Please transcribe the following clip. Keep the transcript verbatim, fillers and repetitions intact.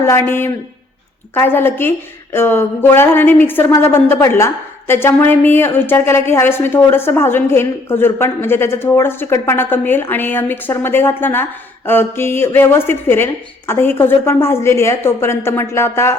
आणि काय झालं की गोळा झाल्याने मिक्सर माझा बंद पडला. त्याच्यामुळे मी विचार केला की ह्यावेळेस मी थोडंसं भाजून घेईन खजूर पण, म्हणजे त्याचा थोडंसं चिकटपणा कमी येईल आणि मिक्सरमध्ये घातलं ना की व्यवस्थित फिरेल. आता ही खजूर पण भाजलेली आहे, तोपर्यंत म्हटलं आता.